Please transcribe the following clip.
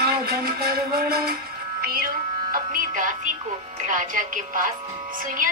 वीरू अपनी दासी को राजा के पास सुइयां।